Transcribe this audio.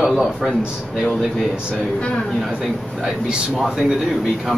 A lot of friends, they all live here, so you know, I think it'd be a smart thing to do, would be come.